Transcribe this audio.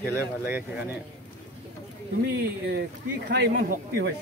খেলে ভাল লাগে সেইকাৰণে। তুমি কি খাই ইমান শক্তি হৈছে?